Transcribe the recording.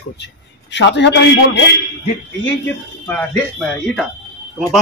করছে। সাথে সাথে আমি বলবো যে এই যে এটা তোমার।